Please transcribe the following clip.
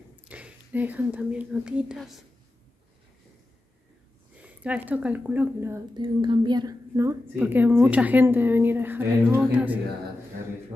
Le dejan también notitas. Ya esto calculo que lo deben cambiar, ¿no? Sí, porque mucha gente debe venir a dejarle notas. Gente a traerle.